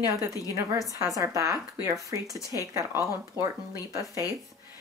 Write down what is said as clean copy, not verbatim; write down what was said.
Know that the universe has our back. We are free to take that all-important leap of faith.